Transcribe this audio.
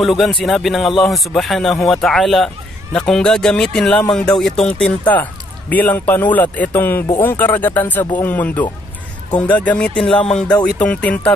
Hulugan sinabi ng Allah subhanahu wa ta'ala na kung gagamitin lamang daw itong tinta bilang panulat itong buong karagatan sa buong mundo, kung gagamitin lamang daw itong tinta.